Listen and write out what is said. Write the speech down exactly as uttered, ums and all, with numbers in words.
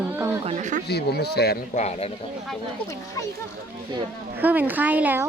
กล้องก่อนนะคะ ที่ผมแสนกว่าแล้วนะครับ คือเป็นไข้แล้ว